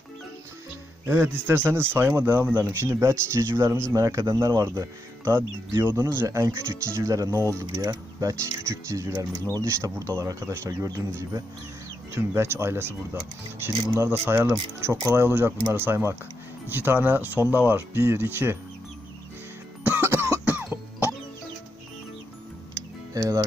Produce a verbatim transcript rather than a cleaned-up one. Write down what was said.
Evet, isterseniz sayıma devam edelim. Şimdi beç civcivlerimizi merak edenler vardı. Daha diyordunuz ya en küçük civcivlere ne oldu diye. Beç küçük civcivlerimiz ne oldu? İşte buradalar arkadaşlar, gördüğünüz gibi. Tüm beç ailesi burada. Şimdi bunları da sayalım. Çok kolay olacak bunları saymak. İki tane sonda var. Bir, iki. Evet.